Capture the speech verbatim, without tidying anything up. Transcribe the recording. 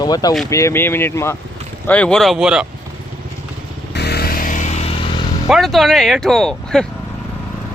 તો બતાવું બે બે મિનિટમાં. અય બોરો બોરો, પડતો ને હેઠો.